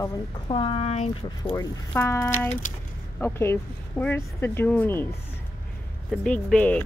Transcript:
Calvin Klein for $45. Okay, where's the Doonies? The big bag.